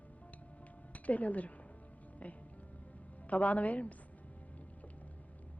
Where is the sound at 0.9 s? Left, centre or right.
Left.